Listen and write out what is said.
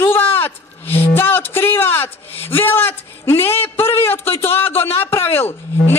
Да откриваат. Велат, не е првиот кој тоа го направил. Не.